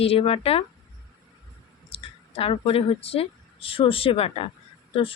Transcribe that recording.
জিরে বাটা, তারপরে হচ্ছে সর্ষে বাটা। তো।